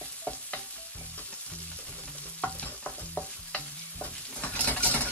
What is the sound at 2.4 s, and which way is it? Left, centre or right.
Stir, left.